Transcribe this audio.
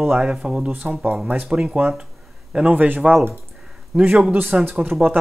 Live a favor do São Paulo, mas por enquanto eu não vejo valor. No jogo do Santos contra o Botafogo,